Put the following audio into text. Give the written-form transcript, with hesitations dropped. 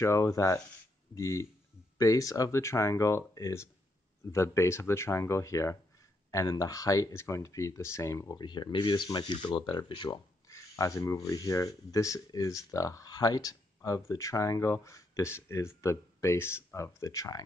Show that the base of the triangle is the base of the triangle here, and then the height is going to be the same over here. Maybe this might be a little better visual. As I move over here, this is the height of the triangle, this is the base of the triangle.